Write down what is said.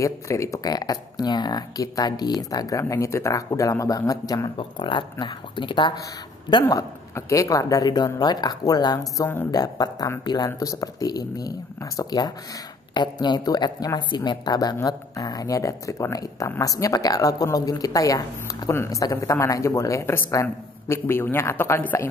Thread itu kayak ad-nya kita di Instagram, dan ini Twitter aku udah lama banget zaman Pokolat. Nah, waktunya kita download. Oke, kelar dari download, aku langsung dapat tampilan tuh seperti ini. Masuk ya. Ad-nya masih meta banget. Nah, ini ada thread warna hitam. Masuknya pakai akun login kita ya. Akun Instagram kita mana aja boleh. Terus kalian klik bio-nya atau kalian bisa